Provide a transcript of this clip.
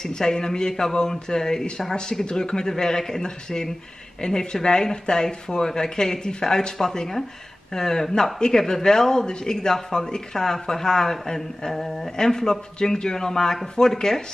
Sinds zij in Amerika woont, is ze hartstikke druk met het werk en de gezin. En heeft ze weinig tijd voor creatieve uitspattingen. Nou, ik heb dat wel, dus ik dacht van: ik ga voor haar een envelop junk journal maken voor de kerst.